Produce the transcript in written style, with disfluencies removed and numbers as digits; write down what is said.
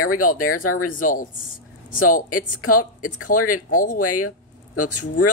There we go. There's our results. So it's colored in all the way. It looks really